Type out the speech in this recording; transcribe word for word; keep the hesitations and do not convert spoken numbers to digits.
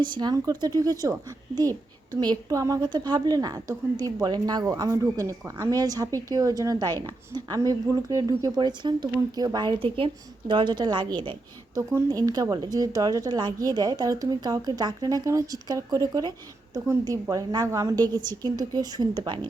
স্নান করতে ঢুকেছো? দীপ, তুমি একটু আমার কথা ভাবলে না? তখন দীপ বলে, না গো, আমি ঢুকিনি কো, আমি আর ঝাঁপি কেউ ওর জন্য দায়ী না, আমি ভুল করে ঢুকে পড়েছিলাম, তখন কেউ বাইরে থেকে দরজাটা লাগিয়ে দেয়। তখন ইনকা বলে, যদি দরজাটা লাগিয়ে দেয় তাহলে তুমি কাউকে ডাকলে না কেন চিৎকার করে করে? তখন দীপ বলে, না গো, আমি ডেকেছি কিন্তু কেউ শুনতে পায়নি।